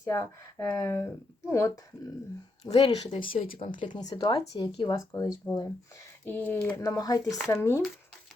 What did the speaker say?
Ну, от, вирішити всі ці конфліктні ситуації, які у вас колись були. І намагайтесь самі.